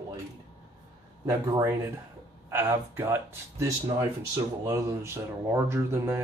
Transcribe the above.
Blade. Now, granted, I've got this knife and several others that are larger than that.